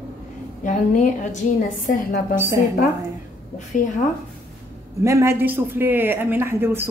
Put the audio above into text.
يعني عجينه سهلة بسيطة. سهلة. وفيها même هادي سوفلي امينه حنديرو.